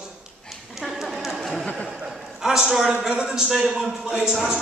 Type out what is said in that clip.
I started, rather than stay in one place, I